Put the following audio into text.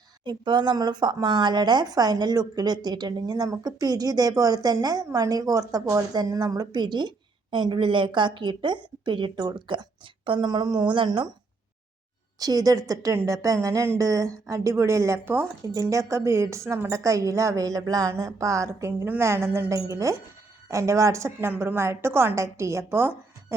ഇപ്പോൾ നമ്മൾ മാലയുടെ ഫൈനൽ ലുക്കിൽ എത്തിയിട്ടുണ്ട്. ഇനി നമുക്ക് പിരി ഇതേപോലെ തന്നെ മണി കോർത്ത പോലെ തന്നെ നമ്മൾ പിരി അതിന്റെ ഉള്ളിലേക്കാക്കിയിട്ട് പിരിയിട്ട് കൊടുക്കുക. അപ്പോൾ നമ്മൾ മൂന്നെണ്ണം ചെയ്തെടുത്തിട്ടുണ്ട്. അപ്പോൾ എങ്ങനെയുണ്ട്? അടിപൊളിയല്ലേ? അപ്പോൾ ഇതിന്റെയൊക്കെ ബീഡ്സ് നമ്മുടെ കയ്യിൽ അവൈലബിൾ ആണ്. അപ്പോൾ ആർക്കെങ്കിലും വേണമെന്നുണ്ടെങ്കിൽ എന്റെ വാട്സപ്പ് നമ്പറുമായിട്ട് കോൺടാക്റ്റ് ചെയ്യുക. അപ്പോൾ.